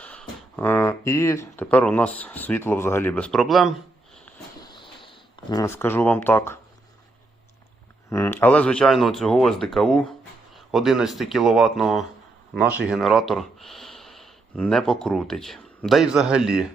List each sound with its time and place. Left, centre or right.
0.0 s speech: centre
4.6 s a sound: centre
5.0 s speech: centre
8.1 s speech: centre